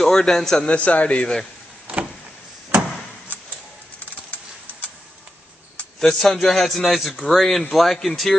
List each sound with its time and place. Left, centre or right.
0.0 s a man's voice: centre
0.7 s a man's voice: left
5.9 s a man's voice: centre